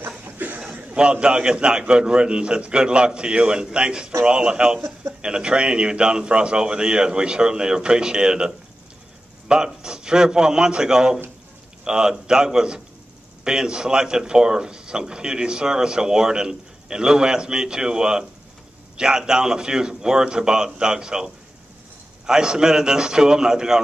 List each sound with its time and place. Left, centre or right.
0.2 s a sound: right
0.9 s a man's voice: centre
9.8 s speech: centre